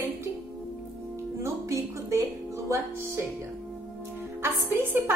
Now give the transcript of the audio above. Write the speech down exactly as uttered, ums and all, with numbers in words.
Sempre no pico de lua cheia. As principais